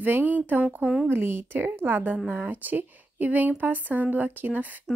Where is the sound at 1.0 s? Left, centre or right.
Right.